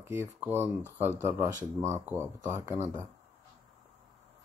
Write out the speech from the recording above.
كيفكن؟ خالد الراشد معكم أبو طه كندا.